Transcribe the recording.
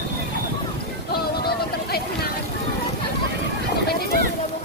Oo, makukontrol kahit hinaan. Pwede.